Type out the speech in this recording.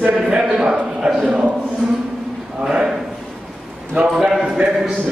Said he met him at General. All right? Now that is dead.